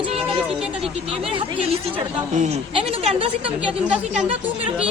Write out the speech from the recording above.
جی، کدی کتے کدی کتے، میرے ہتھے نہیں سی چڑھدا۔ ایہہ مینوں کہندا سی، دھمکیاں دیندا سی، کہندا توں میرا کی۔